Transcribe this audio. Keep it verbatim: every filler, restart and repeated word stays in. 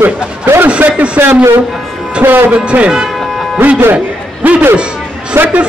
Go to Second Samuel twelve and ten. Read that. Read this. Second.